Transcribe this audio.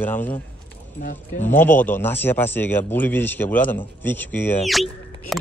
Beramizmi? Naqdga. Mabodo nasiya pasiyaga bo'lib berishga bo'ladimi? Vikipga.